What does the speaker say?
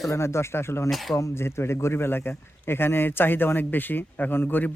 তুলনায় 10টা আসলে অনেক কম, যেহেতু এটা গরিব এলাকা, এখানে চাহিদা অনেক বেশি। এখন গরিব।